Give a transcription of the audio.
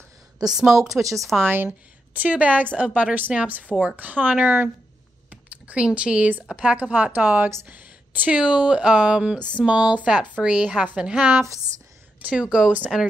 The smoked, which is fine. 2 bags of Buttersnaps for Connor. Cream cheese, a pack of hot dogs, 2 small fat-free half and halves, 2 Ghost Energy.